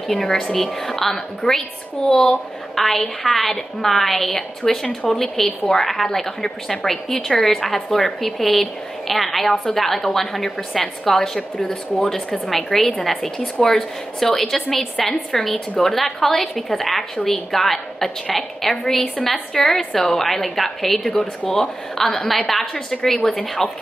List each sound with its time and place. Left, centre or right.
0.1 s speech: centre
2.0 s speech: left
2.3 s a woman's voice: centre